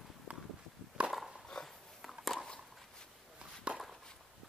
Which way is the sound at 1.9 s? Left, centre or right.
Centre.